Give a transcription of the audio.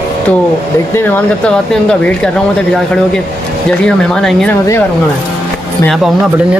तो देखते हैं मेहमान कब तक आते हैं, उनका वेट कर रहा हूँ मैं तो फिलहाल खड़े होकर। जैसे ही मेहमान आएंगे ना मैं तो क्या करूँगा, मैं यहाँ पर आऊँगा बटन।